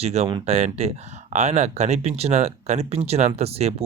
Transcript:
ఉంటాయంటే ఆయన కనిపించినంతసేపు.